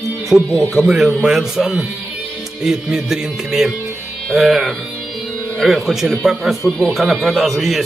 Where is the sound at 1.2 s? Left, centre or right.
Centre.